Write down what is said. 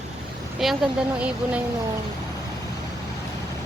Eh, ang ganda ng ibon na yun, oh.